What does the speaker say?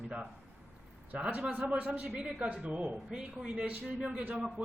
자, 하지만 3월 31일까지도 페이코인의 실명 계좌 확보